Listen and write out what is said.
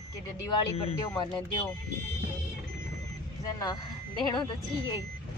कि दिवाली पर दियो माने दियो जना देनो तो चाहिए ही।